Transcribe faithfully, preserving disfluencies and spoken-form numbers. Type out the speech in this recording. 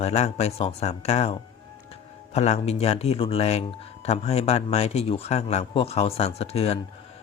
อยร่างไปสองสามก้าว พลังวิญญาณที่รุนแรงทำให้บ้านไม้ที่อยู่ข้างหลังพวกเขาสั่นสะเทือน